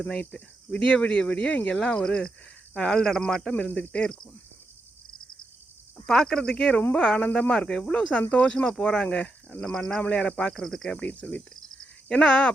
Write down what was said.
Night விடிய விடிய விடிய இங்கெல்லாம் ஒரு ஆள் நடமாட்டம் இருந்துக்கிட்டே இருக்கும். பார்க்குறதுக்கே ரொம்ப ஆனந்தமாக இருக்கும். எவ்வளோ சந்தோஷமாக போகிறாங்க நம்ம அண்ணாமலையாரை பார்க்குறதுக்கு அப்படின்னு சொல்லிட்டு. ஏன்னா